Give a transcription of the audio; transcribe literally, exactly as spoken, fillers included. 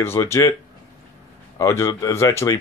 It's legit. I just, it's actually.